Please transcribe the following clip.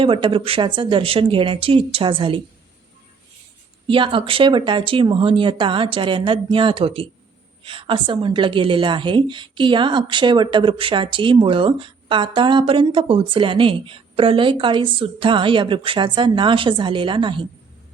वटवृक्षाचं दर्शन घेण्याची इच्छा झाली. या अक्षयवटाची महनीयता आचार्यांना ज्ञात होती. असं म्हटलं गेलेलं आहे की या अक्षय वटवृक्षाची मुळं पाताळापर्यंत पोहोचल्याने प्रलयकाळी सुद्धा या वृक्षाचा नाश झालेला नाही.